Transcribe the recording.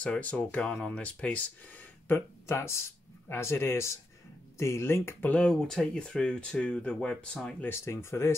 So it's all gone on this piece, but that's as it is. The link below will take you through to the website listing for this.